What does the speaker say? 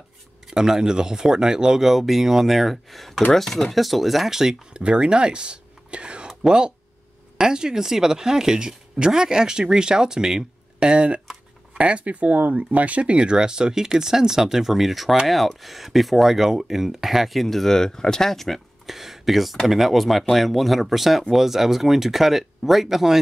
I'm not into the whole Fortnite logo being on there. The rest of the pistol is actually very nice. Well, as you can see by the package, Draq actually reached out to me and asked me for my shipping address so he could send something for me to try out before I go and hack into the attachment. Because, I mean, that was my plan 100%, was I was going to cut it right behind